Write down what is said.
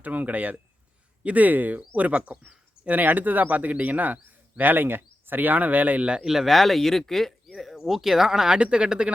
மாற்றமும் கிடையாது. இது ஒரு பக்கம். இதனை அடுத்ததாக பார்த்துக்கிட்டிங்கன்னா வேலைங்க. சரியான வேலை இல்லை, இல்லை வேலை இருக்குது, ஓகே தான், ஆனால் அடுத்த கட்டத்துக்கு.